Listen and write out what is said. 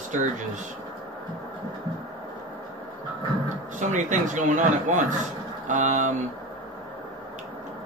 Sturges. So many things going on at once.